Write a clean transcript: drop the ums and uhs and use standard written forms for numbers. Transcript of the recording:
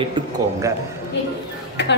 கேட்டுக்கோங்க.